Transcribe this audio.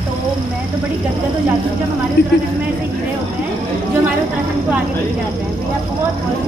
तो मैं तो बड़ी गदगद हो जाती हूँ जब हमारे उत्तराखंड में ऐसे हीरे होते हैं जो हमारे उत्तराखंड को आगे लेके जाते हैं। भैया बहुत बहुत।